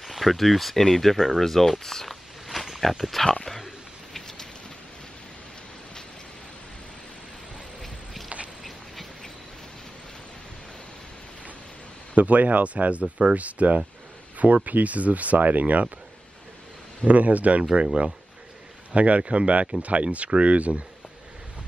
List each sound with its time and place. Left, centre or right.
0.0 s speech: centre
2.0 s a sound: centre
7.8 s a sound: centre
12.2 s speech: right
12.7 s speech: right
17.0 s speech: right
18.9 s speech: right